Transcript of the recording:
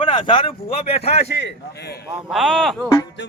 પણ હજારો ભુવા બેઠા છે. હા.